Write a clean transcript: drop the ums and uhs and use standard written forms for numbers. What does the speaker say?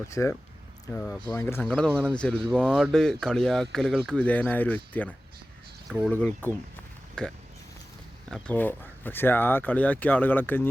പക്ഷേ അപ്പോൾ ഭയങ്കര സങ്കടം തോന്നണമെന്ന് വെച്ചാൽ ഒരുപാട് കളിയാക്കലുകൾക്ക് വിധേയനായ ഒരു വ്യക്തിയാണ്, ട്രോളുകൾക്കും ഒക്കെ. അപ്പോൾ പക്ഷേ ആ കളിയാക്കിയ ആളുകളൊക്കെ ഇനി